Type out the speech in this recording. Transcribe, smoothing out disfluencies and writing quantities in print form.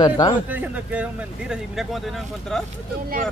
¿Verdad? Estoy diciendo que es mentiras y mira cómo te vienen a encontrar.